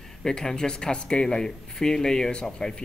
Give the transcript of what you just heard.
We can just cascade like three layers of like.